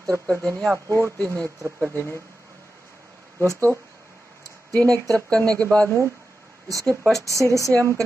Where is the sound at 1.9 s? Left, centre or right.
Left.